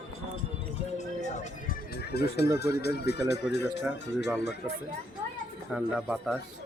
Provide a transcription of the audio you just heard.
খুবই সুন্দর পরিবেশ, বিকালের পরিবেশটা খুবই ভালো লাগতেছে, ঠান্ডা বাতাস।